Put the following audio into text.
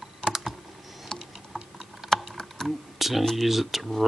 Just going to use it to